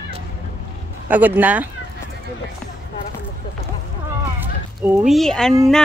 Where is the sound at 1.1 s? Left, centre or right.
Centre.